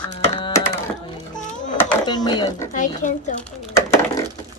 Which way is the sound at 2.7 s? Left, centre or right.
Left.